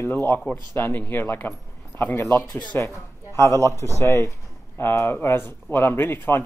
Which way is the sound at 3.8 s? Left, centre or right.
Left.